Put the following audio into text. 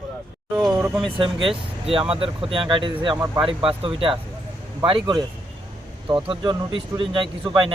তো ওরকমই same case যে আমাদের খতিয়ান কাটিয়ে দিয়েছে, আমার বাড়ির বাস্তবিটা আছে, বাড়ি করে আছে, তো অথচ নোটিশ টুটিস নাই, কিছু পাই না।